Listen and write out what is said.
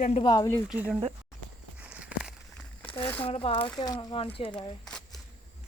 രണ്ട് പാവൽ കിട്ടിയിട്ടുണ്ട്. നമ്മുടെ പാവയ്ക്ക കാണിച്ചു തരാവേ.